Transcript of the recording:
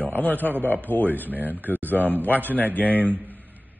I want to talk about poise, man, because watching that game,